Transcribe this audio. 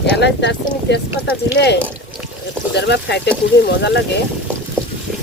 এলাচ, দারচিনি, তেজপাতা দিলে খুদের ভাত খাইতে খুবই মজা লাগে।